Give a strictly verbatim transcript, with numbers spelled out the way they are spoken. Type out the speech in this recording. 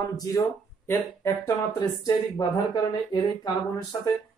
Zero. এর একটা মাত্র স্টেরিক বাধার কারণে এর এই কার্বনের সাথে।